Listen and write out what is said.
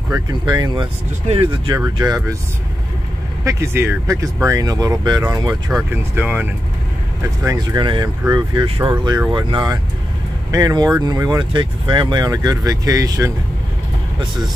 Quick and painless. Just needed the jibber jabbers. Pick his ear, pick his brain a little bit on what trucking's doing and if things are going to improve here shortly or whatnot. Me and Warden, we want to take the family on a good vacation. This is